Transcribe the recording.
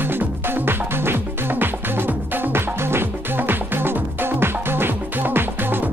(no speech)